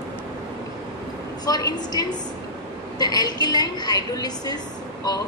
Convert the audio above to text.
For instance, the alkaline hydrolysis of